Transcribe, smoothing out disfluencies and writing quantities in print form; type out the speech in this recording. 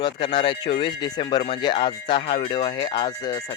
सुरुवात करणार आहे 24 डिसेंबर, म्हणजे आजचा हा व्हिडिओ आहे. आज.